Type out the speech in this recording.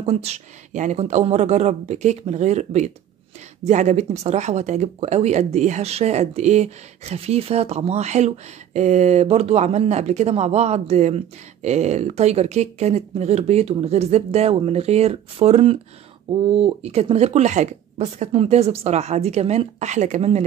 كنتش يعني كنت أول مرة اجرب كيك من غير بيض. دي عجبتني بصراحة وهتعجبكم قوي، قد إيه هشه، قد إيه خفيفة، طعمها حلو. برضو عملنا قبل كده مع بعض ال tiger cake، كانت من غير بيض ومن غير زبدة ومن غير فرن، وكانت من غير كل حاجة، بس كانت ممتازة بصراحة. دي كمان أحلى كمان من.